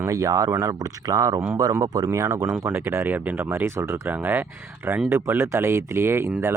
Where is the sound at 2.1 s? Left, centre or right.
Right.